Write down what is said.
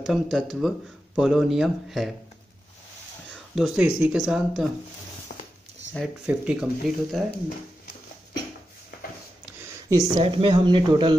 प्रथम तत्व पोलोनियम है। दोस्तों इसी के साथ सेट 50 कंप्लीट होता है। इस सेट में हमने टोटल